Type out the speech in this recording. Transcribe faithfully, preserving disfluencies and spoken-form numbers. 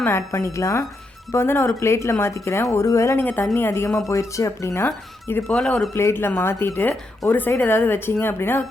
நம்ம ஆட் பண்ணிக்கலாம். இப்போ வந்து நான் ஒரு பிளேட்டில் மாற்றிக்கிறேன். ஒருவேளை நீங்கள் தண்ணி அதிகமாக போயிடுச்சு அப்படின்னா இது போல் ஒரு பிளேட்டில் மாற்றிட்டு ஒரு சைடு ஏதாவது வச்சிங்க அப்படின்னா.